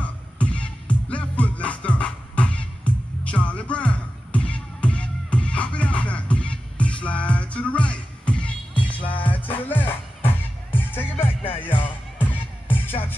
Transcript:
Left foot, left stump. Charlie Brown. Hop it out now. Slide to the right. Slide to the left. Take it back now, y'all. Cha.